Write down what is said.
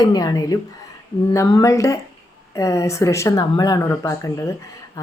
തന്നെയാണേലും നമ്മളുടെ സുരക്ഷ നമ്മളാണ് ഉറപ്പാക്കേണ്ടത്.